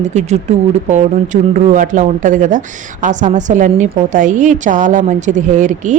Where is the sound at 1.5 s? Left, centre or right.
Right.